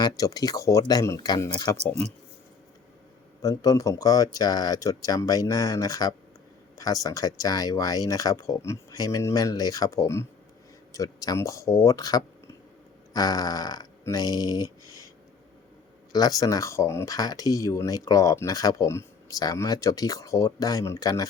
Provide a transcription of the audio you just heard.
ารถจบที่โค้ดได้เหมือนกันนะครับผม เบื้องต้นผมก็จะจดจำใบหน้านะครับ พระสังกัจจายน์ไว้นะครับผมให้แม่นๆเลยครับผม จดจำโค้ดครับ ใน ลักษณะของพระที่อยู่ในกรอบนะครับผมสามารถจบที่โค้ดได้เหมือนกันนะ